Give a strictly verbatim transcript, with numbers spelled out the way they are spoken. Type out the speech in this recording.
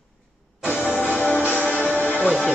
โอ้ยเสีย